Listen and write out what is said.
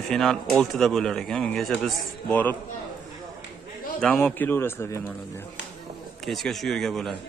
Final 6da bo'lar ekan. Ungacha biz borib dam olib kelaverasizlar bemalol deyapti. Kechga shu yerga bo'ladi.